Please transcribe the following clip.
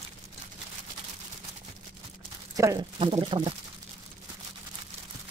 세발나무도 몸에 좋다고 합니다.